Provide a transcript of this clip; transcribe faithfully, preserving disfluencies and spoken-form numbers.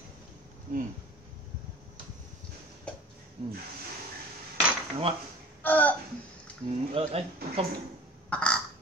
Ừ. Ừ. Đúng không ạ? Ờ. Ừ, ờ, đây, không.